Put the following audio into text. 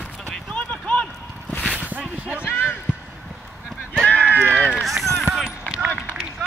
Yes.